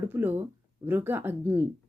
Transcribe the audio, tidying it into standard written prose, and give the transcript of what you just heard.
కడుపులో వృగ అగ్ని.